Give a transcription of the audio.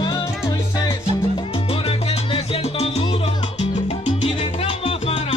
Moisés por aquel desierto duro y detrás va.